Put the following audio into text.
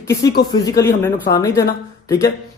किसी को फिजिकली हमने नुकसान नहीं देना, ठीक है।